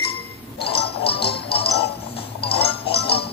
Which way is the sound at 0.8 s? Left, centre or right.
Centre.